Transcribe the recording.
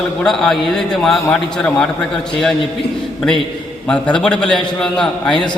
కూడా ఆ ఏదైతే మాట ఇచ్చారో ఆ మాట ప్రకారం చేయాలని చెప్పి మరి మన పెదబొడ్డేపల్లి జంక్షన్లో ఉన్న ఆంజనేయ.